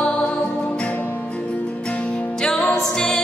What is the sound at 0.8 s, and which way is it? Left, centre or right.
Music, left.